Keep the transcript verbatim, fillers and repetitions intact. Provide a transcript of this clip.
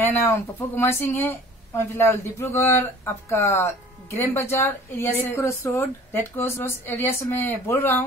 मेरा नाम पप्पू कुमार सिंह है। मैं फिलहाल डिब्रूगढ़ आपका ग्रैंड बाजार एरिया से, Red Cross Road, Red Cross Road area से मैं बोल रहा हूँ।